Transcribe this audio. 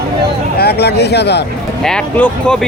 1,20,000। 1 লক্ষ।